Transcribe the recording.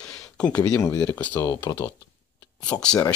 Comunque vediamo a vedere questo prodotto. Foxeer.